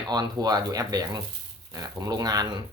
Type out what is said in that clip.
ออนทัวร์อยู่แอปแดงนู่นนั่นแหละผมลงงาน